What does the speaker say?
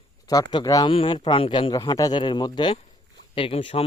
চট্টগ্রামের প্রাণকেন্দ্র হাটহাজারীর মধ্যে এরকম।